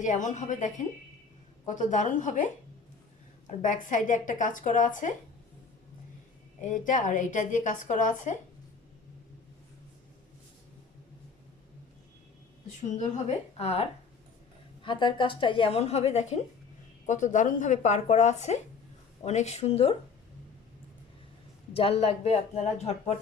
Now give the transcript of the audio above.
এমন হবে দেখেন কত দারুণ হবে। আর ব্যাক সাইডে একটা কাজ করা আছে, এটা আর এটা দিয়ে কাজ করা আছে, সুন্দর হবে। আর হাতার কাজটা যে এমন হবে দেখেন কত দারুণভাবে পার করা আছে, অনেক সুন্দর। যার লাগবে আপনারা ঝটপট।